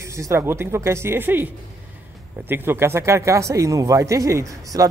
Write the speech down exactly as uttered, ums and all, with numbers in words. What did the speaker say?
Se estragou, tem que trocar esse eixo aí. Vai ter que trocar essa carcaça aí, não vai ter jeito. Esse lado.